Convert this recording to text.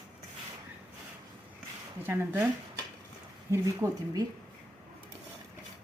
त्याच्यानंतर हिरवी कोथिंबीर.